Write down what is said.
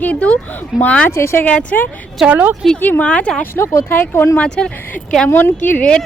কিন্তু মাছ এসে গেছে। চলো কি কি মাছ আসলো, কোথায় কোন মাছের কেমন কি রেট।